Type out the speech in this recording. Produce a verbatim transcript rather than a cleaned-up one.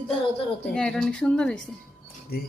এটা অনেক সুন্দর হয়েছে।